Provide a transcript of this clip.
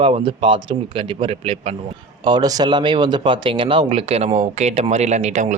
வந்து பார்த்துட்டு உங்களுக்கு கண்டிப்பாக ரிப்ளை பண்ணுவோம். ஆர்டர்ஸ் எல்லாமே வந்து பார்த்தீங்கன்னா உங்களுக்கு நம்ம கேட்ட மாதிரி எல்லாம் நீட்டாக உங்களுக்கு.